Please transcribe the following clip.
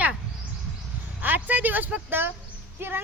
आजचा दिवस फक्त तिरंगा.